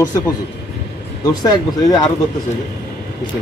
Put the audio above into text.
ধরছে প্রচুর, ধরছে এক বছর, এই যে আরো ধরতেছে, এই যে।